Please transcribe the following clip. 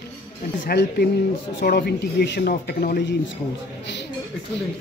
And this help in sort of integration of technology in schools. It will.